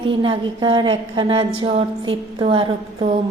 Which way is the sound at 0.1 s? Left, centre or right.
Right.